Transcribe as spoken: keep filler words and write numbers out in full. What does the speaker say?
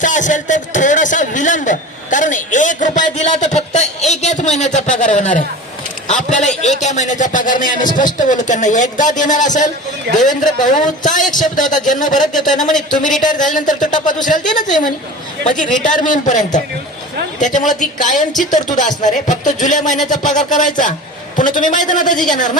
असेल तर थोडासा विलंब, कारण एक रुपया दिला तर फक्त एकच महिन्याचा पगार होणार आहे. आपल्याला एका महिन्याचा पगार नाही. आम्ही स्पष्ट बोलू त्यांना, एकदा देणार असेल, देवेंद्र भाऊचा एक शब्द होता, जन्मभरात देतोय ना म्हणे, तुम्ही रिटायर झाल्यानंतर तो टप्पा दुसऱ्याला देणंच आहे म्हणे, म्हणजे रिटायरमेंट पर्यंत. त्याच्यामुळे ती कायमची तरतूद असणार आहे. फक्त जुलै महिन्याचा पगार करायचा, पुन्हा तुम्ही मैदानातच घेणार ना.